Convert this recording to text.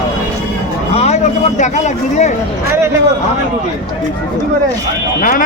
আয়, ওকে দেখা লাগবে রে। না।